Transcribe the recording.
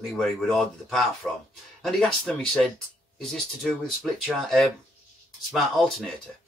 Where he would order the part from, and he asked them, he said, is this to do with Splitcharge smart alternator?